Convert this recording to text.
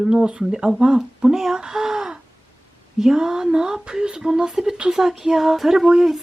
Uyumlu olsun diye. Aa, wow, bu ne ya? Ya ne yapıyorsun? Bu nasıl bir tuzak ya? Sarı boya.